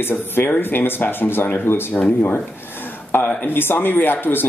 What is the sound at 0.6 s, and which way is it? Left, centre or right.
Speech, left.